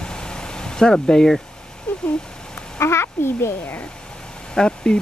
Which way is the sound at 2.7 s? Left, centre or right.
Left.